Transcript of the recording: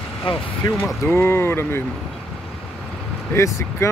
A filmadora, meu irmão. Esse